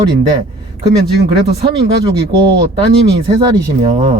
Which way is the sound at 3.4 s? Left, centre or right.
Centre.